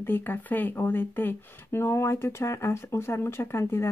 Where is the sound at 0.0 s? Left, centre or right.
Left.